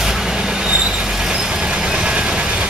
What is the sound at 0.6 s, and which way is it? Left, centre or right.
Vehicle, right.